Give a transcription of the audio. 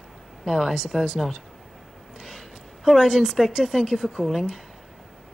No, I suppose not. All right, Inspector, thank you for calling.